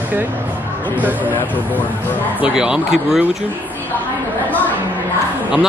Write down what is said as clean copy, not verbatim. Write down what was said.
Okay. Okay. Natural born. Look, y'all, I'm gonna keep it real with you. I'm not.